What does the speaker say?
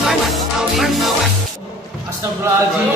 Astagfirullahaladzim.